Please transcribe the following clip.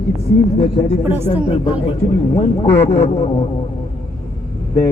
It seems that that is the center, but actually one corner of.